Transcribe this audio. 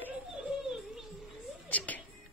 Чик.